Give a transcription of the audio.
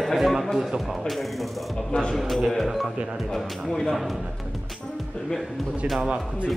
垂れ幕とかを上からかけられるようなデザインになっております。こちらは靴。